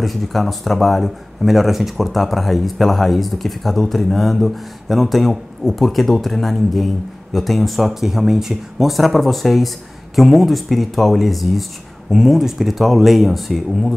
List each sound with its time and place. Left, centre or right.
0.0 s speech: centre